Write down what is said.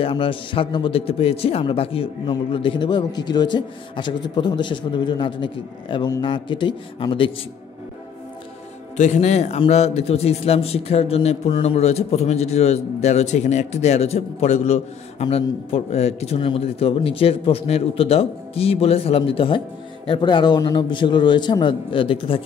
আমরা 60 নম্বর দেখতে পেয়েছি। আমরা বাকি নম্বরগুলো দেখে নেব এবং কী কী রয়েছে। আশা করছি প্রথমত শেষ পর্যন্ত ভিডিও না টেনে এবং না কেটেই আমরা দেখছি। তো এখানে আমরা দেখতে পাচ্ছি ইসলাম শিক্ষার জন্য 15 নম্বর রয়েছে। প্রথমে যেটি দেওয়া রয়েছে এখানে একটি দেওয়া রয়েছে, পরেগুলো আমরা কিছুক্ষণের মধ্যে দেখতে পাবো। নিচের প্রশ্নের উত্তর দাও, কি বলে সালাম দিতে হয়। এরপরে আরও অন্যান্য বিষয়গুলো রয়েছে, আমরা দেখতে থাকি।